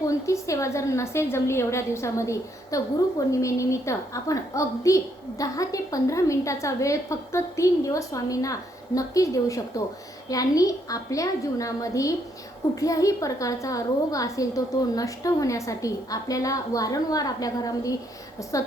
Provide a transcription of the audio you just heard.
कोणतीच सेवा जर नसेल जमली एवढ्या दिवसामध्ये, तर गुरुपौर्णिमेनिमित्त आपण अगदी 10 ते 15 मिनिटाचा वेळ फक्त 3 दिवस स्वामींना नक्कीच देऊ शकतो. यांनी आपल्या जीवनामध्ये कुठल्याही प्रकारचा रोग असेल तर तो नष्ट होण्यासाठी आपल्याला वारंवार आपल्या घरामध्ये.